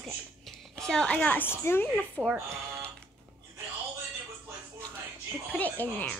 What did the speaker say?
Okay. So I got a spoon and a fork. I put it in there.